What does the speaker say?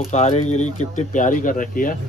कारीगरी कितनी प्यारी कर रखी है।